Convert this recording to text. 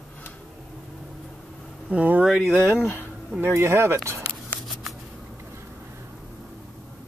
Alrighty then, and there you have it.